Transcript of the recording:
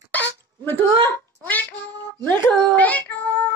मिठू, मिठू.